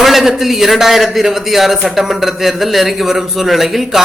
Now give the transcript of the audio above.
தமிழகத்தில் 2026 சட்டமன்ற தேர்தல் நெருங்கி வரும் சூழ்நிலையில்.